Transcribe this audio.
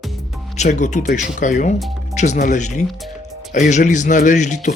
Czego tutaj szukają? Czy znaleźli? A jeżeli znaleźli, to